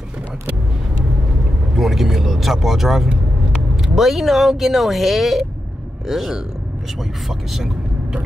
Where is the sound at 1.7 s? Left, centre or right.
Centre.